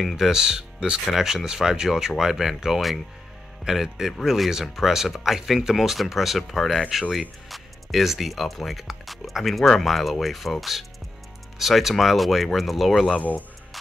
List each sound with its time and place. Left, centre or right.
0.0 s speech: centre
0.3 s speech: centre